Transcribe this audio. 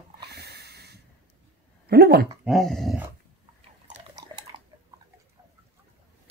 Ano ba?